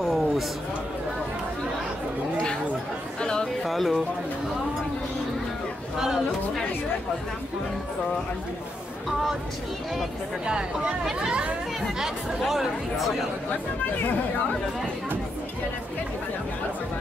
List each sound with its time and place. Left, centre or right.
0.0 s a sound: centre
3.2 s chatter: centre
3.6 s speech: centre
5.9 s speech: centre
10.4 s speech: centre
12.0 s speech: centre